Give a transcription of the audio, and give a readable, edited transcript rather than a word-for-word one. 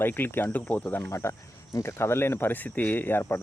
బైకులకి అంటుకుపోతుంది అనమాట. ఇంకా కదలలేని పరిస్థితి ఏర్పడుతుంది.